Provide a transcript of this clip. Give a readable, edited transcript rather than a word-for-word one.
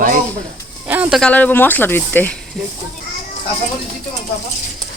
এখন তো কালার মশলার ভিত্তে। কাঁচামরিচ দিতে পারো।